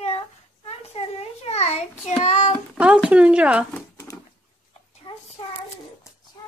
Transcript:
Ben sana alacağım. Al turuncu al. Sen.